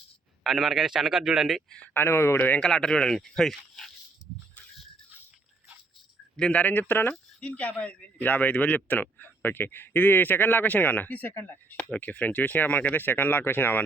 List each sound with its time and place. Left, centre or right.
0.4 s a man's voice: centre
1.9 s speech: left
2.6 s speech: centre
4.2 s a sound: left
6.3 s a man's voice: centre; by 13.8 s left